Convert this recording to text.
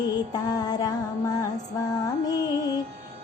Sitarama Swamy.